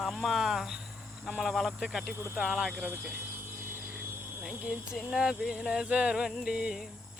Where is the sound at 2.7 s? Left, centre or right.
Right.